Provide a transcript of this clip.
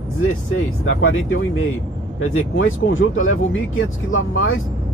16, dá 41,5. Quer dizer, com esse conjunto eu levo 1.500 kg a mais.